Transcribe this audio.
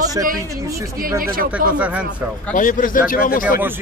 Szczepić i wszystkich będę do tego zachęcał. Panie prezydencie, mam ostatnie.